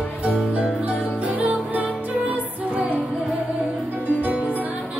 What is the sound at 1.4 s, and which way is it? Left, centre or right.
Music, right.